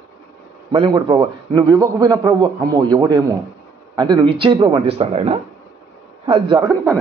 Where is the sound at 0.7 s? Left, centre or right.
Centre.